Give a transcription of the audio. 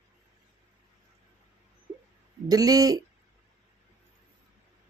Delhi.